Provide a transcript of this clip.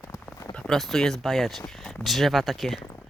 Po prostu jest bajecznie. Drzewa takie.